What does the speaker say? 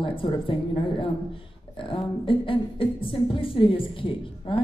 That sort of thing, you know. Simplicity is key, right?